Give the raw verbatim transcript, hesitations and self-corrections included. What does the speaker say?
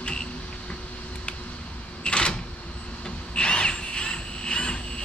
(no speech)